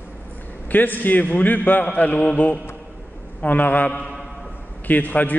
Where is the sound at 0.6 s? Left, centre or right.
Left.